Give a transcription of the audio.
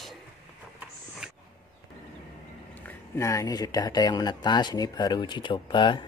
Nah, ini sudah ada yang menetas, ini baru uji coba.